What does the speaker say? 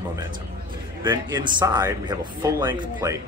Momentum. Then inside, we have a full-length plate.